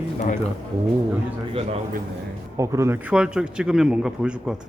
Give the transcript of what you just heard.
오. 여기 저희가 나오겠네. 어, 그러네. QR 쪽 찍으면 뭔가 보여줄 것 같은데.